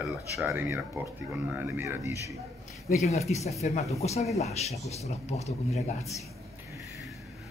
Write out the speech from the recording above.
Allacciare i miei rapporti con le mie radici. Lei che è un artista affermato, cosa le lascia questo rapporto con i ragazzi?